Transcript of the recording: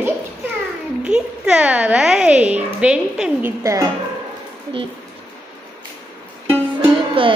Guitar. Ben 10 guitar. Super.